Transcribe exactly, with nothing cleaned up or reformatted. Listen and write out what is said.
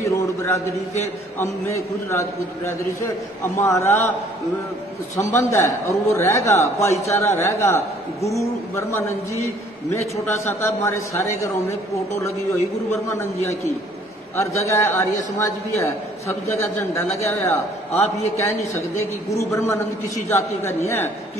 Road बिरादरी के, हम मैं खुद राजपूत बिरादरी से हमारा संबंध है और वो रहेगा, भाईचारा रहेगा। गुरु ब्रह्मानंद जी, मैं छोटा सा था, हमारे सारे घरों में फोटो लगी हुई गुरु ब्रह्मानंद जी की। हर जगह आर्य समाज भी है, सब जगह झंडा लगा हुआ। आप ये कह नहीं सकते कि गुरु ब्रह्मानंद किसी जाति का नहीं है।